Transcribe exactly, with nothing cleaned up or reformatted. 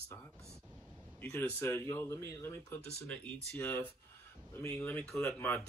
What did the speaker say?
Stocks. You could have said, yo, let me let me put this in the E T F. Let me let me collect my